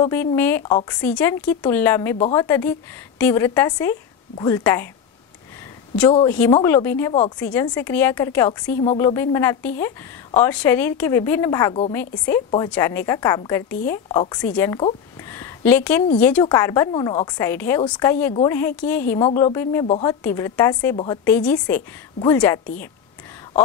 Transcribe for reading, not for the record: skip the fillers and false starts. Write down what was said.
में ऑक्सीजन की तुलना में बहुत अधिक तीव्रता से घुलता है। जो हीमोग्लोबिन है वो ऑक्सीजन से क्रिया करके ऑक्सी हीमोग्लोबिन बनाती है और शरीर के विभिन्न भागों में इसे पहुंचाने का काम करती है ऑक्सीजन को। लेकिन ये जो कार्बन मोनोऑक्साइड है उसका ये गुण है कि ये हीमोग्लोबिन में बहुत तीव्रता से, बहुत तेज़ी से घुल जाती है।